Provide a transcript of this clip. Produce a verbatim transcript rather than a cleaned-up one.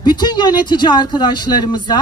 Bütün yönetici arkadaşlarımıza.